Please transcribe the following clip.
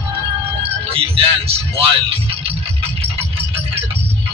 He danced wildly.